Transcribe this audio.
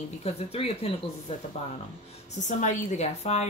Because the Three of Pentacles is at the bottom. So somebody either got fired.